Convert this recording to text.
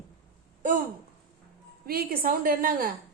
UV. விக்கு sound என்னங்க?